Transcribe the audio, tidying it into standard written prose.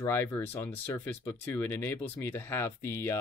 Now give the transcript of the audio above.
Drivers on the Surface Book 2, it enables me to have the